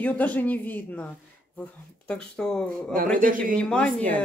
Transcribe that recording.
Ее даже не видно. Так что обратите внимание.